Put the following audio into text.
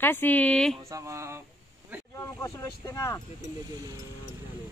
Kasih. Sama-sama. Jual ko setengah.